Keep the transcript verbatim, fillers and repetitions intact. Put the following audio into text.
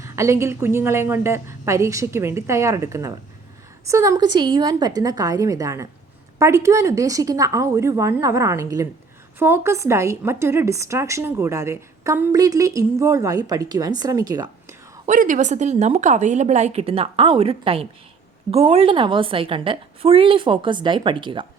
അല്ലെങ്കിൽ കുഞ്ഞുങ്ങളെയും കൊണ്ട് പരീക്ഷയ്ക്ക് വേണ്ടി തയ്യാറെടുക്കുന്നവർ. സോ നമുക്ക് ചെയ്യുവാൻ പറ്റുന്ന കാര്യം ഇതാണ്. പഠിക്കുവാൻ ഉദ്ദേശിക്കുന്ന ആ ഒരു വൺ അവർ ആണെങ്കിലും ഫോക്കസ്ഡായി മറ്റൊരു ഡിസ്ട്രാക്ഷനും കൂടാതെ കംപ്ലീറ്റ്ലി ഇൻവോൾവായി പഠിക്കുവാൻ ശ്രമിക്കുക. ഒരു ദിവസത്തിൽ നമുക്ക് അവൈലബിളായി കിട്ടുന്ന ആ ഒരു ടൈം ഗോൾഡൻ അവേഴ്സായി കണ്ട് ഫുള്ളി ഫോക്കസ്ഡായി പഠിക്കുക.